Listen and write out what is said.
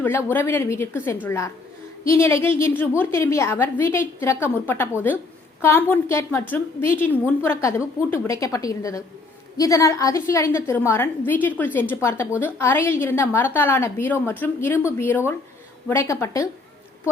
உள்ள உறவினர் வீட்டிற்கு சென்றுள்ளார். இந்நிலையில் இன்று ஊர் திரும்பிய அவர் வீட்டை திறக்க முற்பட்ட போது காம்பவுண்ட் கேட் மற்றும் வீட்டின் முன்புற கதவு பூட்டு உடைக்கப்பட்டிருந்தது. இதனால் அதிர்ச்சியடைந்த திருமாறன் வீட்டிற்குள் சென்று பார்த்தபோது அறையில் இருந்த மரத்தாலான பீரோ மற்றும் இரும்பு பீரோ உடைக்கப்பட்டு.